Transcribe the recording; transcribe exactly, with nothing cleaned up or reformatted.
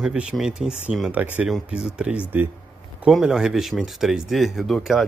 Revestimento em cima, tá? Que seria um piso três D. Como ele é um revestimento três D, eu dou aquela